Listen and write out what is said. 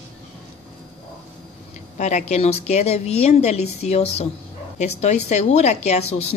Para que nos quede bien delicioso. Estoy segura que a sus